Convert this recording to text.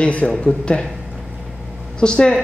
人生を送って、そして。